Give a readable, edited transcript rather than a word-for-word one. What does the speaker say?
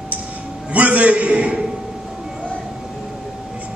With a